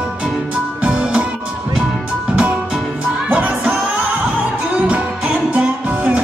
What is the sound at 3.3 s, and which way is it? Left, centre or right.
Music, centre.